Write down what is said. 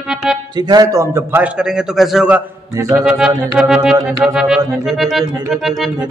ठीक है, तो हम जब फास्ट करेंगे तो कैसे होगा, नि सा सा सा नि सा सा सा नि सा सा सा नि रे रे रे नि रे रे रे नि।